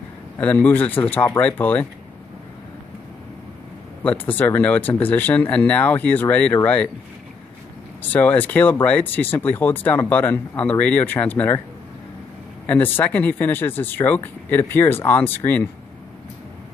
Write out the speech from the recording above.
And then moves it to the top right pulley. Lets the server know it's in position, and now he is ready to write. So as Caleb writes, he simply holds down a button on the radio transmitter, and the second he finishes his stroke, it appears on screen.